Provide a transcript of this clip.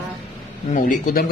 Mauli ko dang.